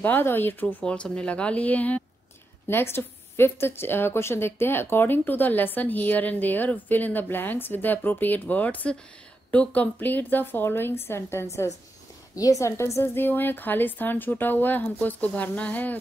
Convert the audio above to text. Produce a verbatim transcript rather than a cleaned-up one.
बाद और ये ट्रू फॉल्स हमने लगा लिए हैं। Next fifth question देखते हैं। According to the lesson Here and There, fill in the blanks with the appropriate words to complete the following sentences. ये सेंटेंसेस दिए हुए हैं, खाली स्थान छूटा हुआ है, हमको इसको भरना है।